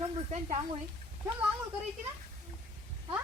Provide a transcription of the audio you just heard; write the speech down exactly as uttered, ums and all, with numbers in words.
शंभू त्यांची आंघोळी, शंभू आंघोळ करायची ना? हा.